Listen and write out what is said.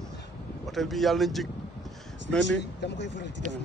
Hôtel bi yàlla nañ jig. Mais ni Dama koy faral di def.